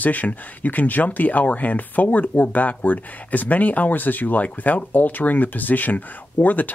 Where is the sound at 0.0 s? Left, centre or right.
Left.